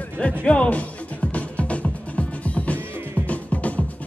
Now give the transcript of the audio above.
Let's go.